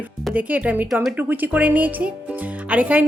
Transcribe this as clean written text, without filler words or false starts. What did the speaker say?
দেখে এটা আমি টমেটো কুচি করে নিয়েছি। আর এখানে।